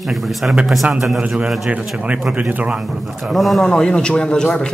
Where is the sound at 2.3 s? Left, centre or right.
Centre.